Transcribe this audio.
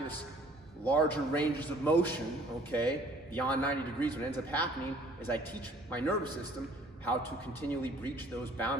Larger ranges of motion, okay, beyond 90 degrees, what ends up happening is I teach my nervous system how to continually breach those boundaries.